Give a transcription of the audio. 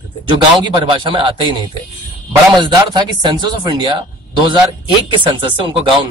थे, जो गांव की परिभाषा में आते ही नहीं थे। बड़ा मजेदार था कि सेंसस ऑफ इंडिया 2001 के सेंसस से उनको गांव।